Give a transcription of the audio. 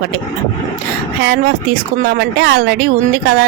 ఒకటి hand wash తీసుకుందామంటే already ఉంది కదా.